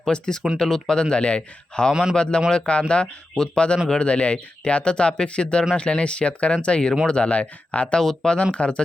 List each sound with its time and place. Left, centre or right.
0.1 s speech: centre
1.1 s speech: left
1.9 s a man's voice: centre
2.1 s speech: left
7.9 s speech: centre
8.5 s speech: left